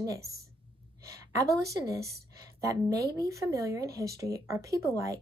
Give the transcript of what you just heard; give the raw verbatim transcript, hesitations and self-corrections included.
Abolitionists that may be familiar in history are people like